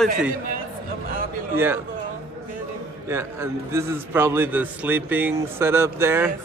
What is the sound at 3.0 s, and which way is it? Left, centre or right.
A man's voice, centre.